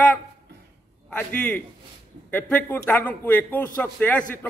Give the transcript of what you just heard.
ଆଜି ଏଫଏକ୍ୟୁ ଧାନକୁ 2183।